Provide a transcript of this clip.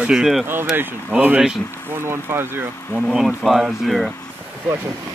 2. Elevation. Elevation. 1150. 1150. Deflection.